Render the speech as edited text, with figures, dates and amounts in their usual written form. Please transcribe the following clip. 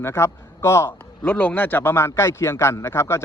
นะครับ ก็ลดลงน่าจะประมาณใกล้เคียงกันนะครับก็จะ